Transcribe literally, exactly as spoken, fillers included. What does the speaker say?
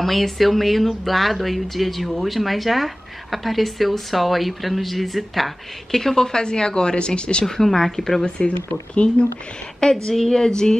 Amanheceu meio nublado aí o dia de hoje, mas já apareceu o sol aí pra nos visitar. O que que eu vou fazer agora, gente? Deixa eu filmar aqui pra vocês um pouquinho. É dia de